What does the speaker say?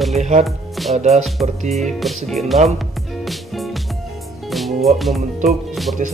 Terlihat ada seperti persegi 6 membentuk seperti.